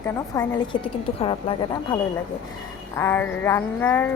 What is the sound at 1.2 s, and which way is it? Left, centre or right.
Speech, centre.